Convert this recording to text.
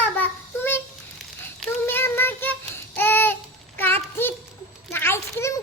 বাবা, তুমি তুমি আমাকে কাঠি আইসক্রিম।